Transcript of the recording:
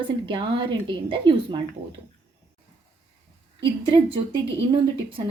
ಗ್ಯಾರಂಟಿಯಿಂದ use ಮಾಡ್ಬೋದು. ಇದರ ಜೊತೆಗೆ ಇನ್ನೊಂದು ಟಿಪ್ಸನ್ನು.